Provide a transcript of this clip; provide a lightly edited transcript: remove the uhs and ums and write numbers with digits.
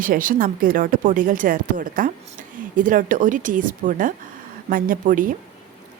ശേഷം നമുക്കിതിലോട്ട് പൊടികൾ ചേർത്ത് കൊടുക്കാം. ഇതിലോട്ട് 1 ടീസ്പൂണ് മഞ്ഞൾപ്പൊടിയും.